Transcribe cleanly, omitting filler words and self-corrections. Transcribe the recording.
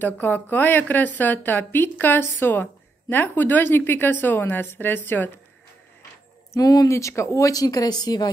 Да какая красота! Пикассо! Да, художник Пикассо у нас растет. Умничка, очень красиво.